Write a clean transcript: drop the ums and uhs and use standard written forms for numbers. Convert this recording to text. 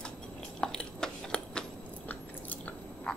(no speech)